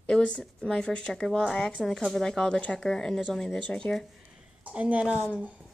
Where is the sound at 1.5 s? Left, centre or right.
Left.